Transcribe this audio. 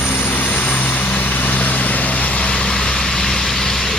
(no speech)